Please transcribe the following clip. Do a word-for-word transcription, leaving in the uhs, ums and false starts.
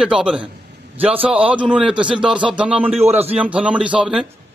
काबिल हैं। जैसा आज उन्होंने तहसीलदार साहब थन्ना मंडी और S D M थन्ना मंडी साहब ने।